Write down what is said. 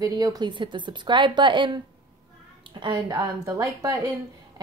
Video, please hit the subscribe button and the like button.